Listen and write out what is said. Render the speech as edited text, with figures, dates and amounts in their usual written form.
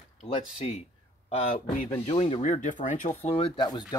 Let's see. We've been doing the rear differential fluid. That was done.